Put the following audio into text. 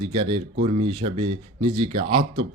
অধিকারের কর্মী হিসাবে নিজেকে।